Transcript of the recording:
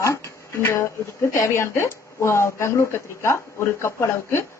இந்த இதுக்கு தேவையானது பெங்களூர் கத்திரிக்காய் ஒரு கப் அளவுக்கு.